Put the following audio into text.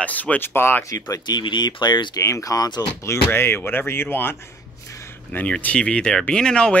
Switch box, you'd put DVD players, game consoles, Blu-ray, whatever you'd want. And then your TV there. Being an 08,